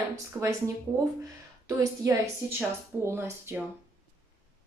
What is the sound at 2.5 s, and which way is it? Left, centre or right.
A woman's voice, right.